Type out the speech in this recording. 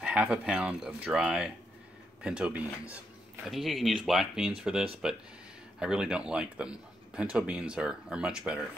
Half a pound of dry pinto beans. I think you can use black beans for this, but I really don't like them. Pinto beans are much better.